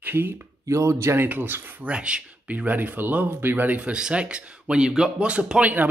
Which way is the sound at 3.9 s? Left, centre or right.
Centre.